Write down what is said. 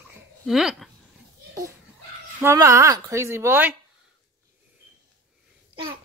Mama, crazy boy.